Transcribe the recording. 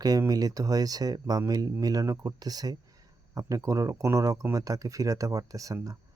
মিলিত হয়েছে বা মিলানো করতেছে, আপনি কোনো রকমে তাকে ফিরাতে পারতেছেন না।